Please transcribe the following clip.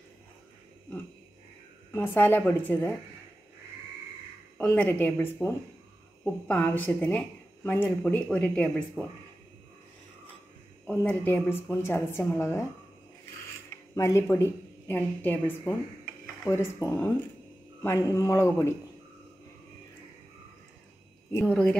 മസാല പൊടിച്ചത് 1.5 table spoon, ഉപ്പ് ആവശ്യത്തിന്, മഞ്ഞൾപ്പൊടി 1 table spoon, 1.5 table spoon ചതച്ച മുളക്, മല്ലിപ്പൊടി 2 table spoon, 1 spoon മുളക് പൊടി, 200 ഗ്രാം.